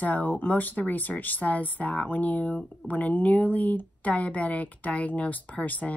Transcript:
So most of the research says that when a newly diabetic diagnosed person